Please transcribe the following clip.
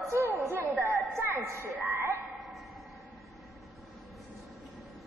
静静地站起来。